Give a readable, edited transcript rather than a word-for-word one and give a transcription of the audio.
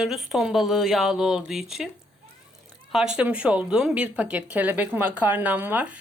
Ton balığı yağlı olduğu için. Haşlamış olduğum bir paket kelebek makarnam var.